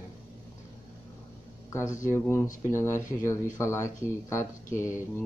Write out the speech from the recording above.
Caso de alguns bilionários que eu já ouvi falar que.